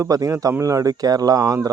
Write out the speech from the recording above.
பார்த்தீங்கன்னா Tamil Nadu, Kerala, Andhra.